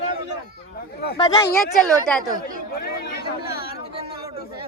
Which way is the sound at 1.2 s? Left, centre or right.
Centre.